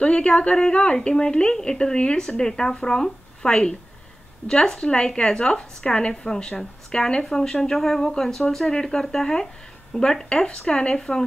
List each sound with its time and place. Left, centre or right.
0.0 s a woman's voice: left